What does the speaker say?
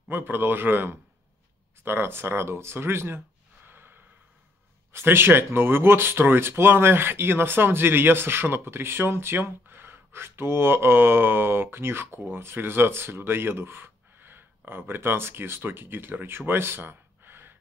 Мы продолжаем стараться радоваться жизни, встречать Новый год, строить планы. И на самом деле я совершенно потрясен тем, что книжку «Цивилизация людоедов. Британские истоки Гитлера и Чубайса»